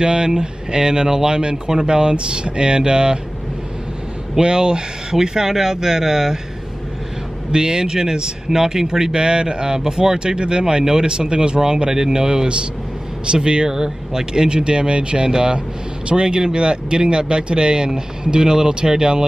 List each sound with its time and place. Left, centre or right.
0.0 s speech: right
4.4 s speech: right
7.5 s speech: right
9.1 s speech: right
13.3 s speech: right
13.7 s speech: centre